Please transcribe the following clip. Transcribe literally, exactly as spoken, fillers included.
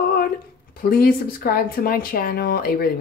Please subscribe to my channel. It really